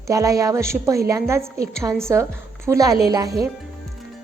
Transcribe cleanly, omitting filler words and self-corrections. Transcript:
त्याला यावर्षी पहिल्यांदाच एक छानसं फूल आलेलं आहे.